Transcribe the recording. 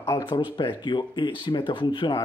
Alza lo specchio e si mette a funzionare.